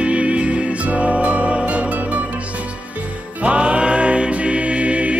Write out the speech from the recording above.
Finding.